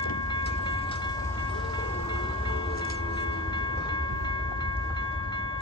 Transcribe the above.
(no speech)